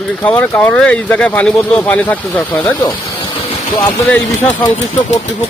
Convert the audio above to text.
মুরগির খাবারের কারণে এই জায়গায় পানি বন্ধ, পানি থাকতে সবসময়, তাই তো? তো আপনারা এই বিষয় সংশ্লিষ্ট কর্তৃপক্ষ।